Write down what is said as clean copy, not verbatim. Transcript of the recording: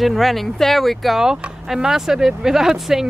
Running. There we go. I mastered it without saying